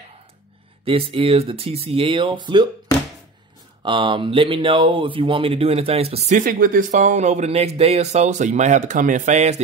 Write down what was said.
This is the TCL Flip. Let me know if you want me to do anything specific with this phone over the next day or so. So you might have to come in fast.